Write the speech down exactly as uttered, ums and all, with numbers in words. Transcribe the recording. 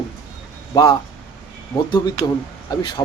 বা মধ্যবিত্ত হন, আমি সব।